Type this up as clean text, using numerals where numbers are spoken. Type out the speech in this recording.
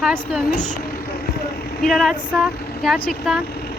Ters dönmüş bir araçsa gerçekten.